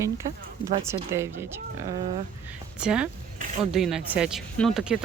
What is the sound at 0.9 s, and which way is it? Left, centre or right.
Speech, centre.